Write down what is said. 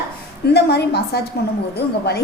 இந்த மாதிரி மசாஜ் பண்ணும்போது உங்கள் வலி.